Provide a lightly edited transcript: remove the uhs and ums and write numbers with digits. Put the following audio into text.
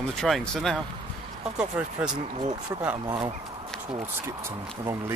On the train, so now I've got a very pleasant walk for about a mile towards Skipton along the